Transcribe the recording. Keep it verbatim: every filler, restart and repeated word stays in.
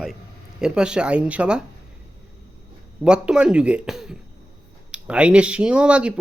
হয়। এরপর সে আইনসভা। বর্তমান যুগে আইনের সিংহভাগই।